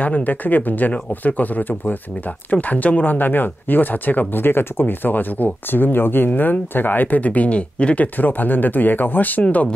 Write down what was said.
하는데 크게 문제는 없을 것으로 좀 보였습니다. 좀 단점으로 한다면 이거 자체가 무게가 조금 있어가지고 지금 여기 있는 제가 아이패드 미니 이렇게 들어봤는데도 얘가 훨씬 더